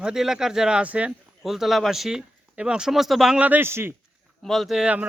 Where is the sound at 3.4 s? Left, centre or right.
Right.